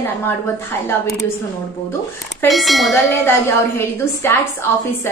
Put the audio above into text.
ನಾನು ಮಾಡುವಂತಹ ಎಲ್ಲ ವಿಡಿಯೋಸ್ ನೋಡಬಹುದು. ಫ್ರೆಂಡ್ಸ್, ಮೊದಲನೇದಾಗಿ ಅವ್ರು ಹೇಳಿದ್ದು ಸ್ಟ್ಯಾಟ್ಸ್ ಆಫೀಸರ್.